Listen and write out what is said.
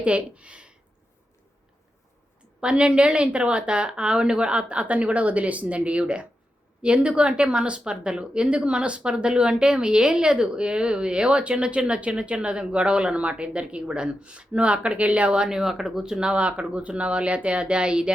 అయితే 12 ఏళ్ళు అయిన తర్వాత ఆవిడని కూడా, అతన్ని కూడా వదిలేసిందండి ఈవిడ. ఎందుకు అంటే మనస్పర్ధలు. ఎందుకు మనస్పర్ధలు అంటే ఏం లేదు, ఏవో చిన్న చిన్న చిన్న చిన్న గొడవలు అనమాట ఇద్దరికి కూడాను. నువ్వు అక్కడికి వెళ్ళావా, నువ్వు అక్కడ కూర్చున్నావా, అక్కడ కూర్చున్నావా, లేకపోతే అదే ఇదే.